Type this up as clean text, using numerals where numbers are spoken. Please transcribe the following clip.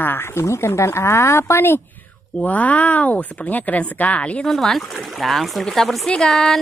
Ini kendaraan apa nih? Wow, sepertinya keren sekali ya teman-teman. Langsung kita bersihkan.